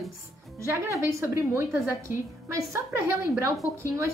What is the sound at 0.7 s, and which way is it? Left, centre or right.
A woman's voice, right.